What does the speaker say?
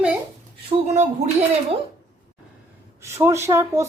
শুকনো ঘুরিয়ে নেব। সর্ষে আর পোস্ত।